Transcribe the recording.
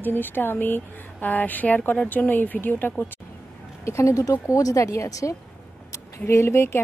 জিনিসটা আমি শেয়ার করার জন্য এই ভিডিওটা করছি। এখানে দুটো কোচ দাঁড়িয়ে আছে, রেলওয়ে।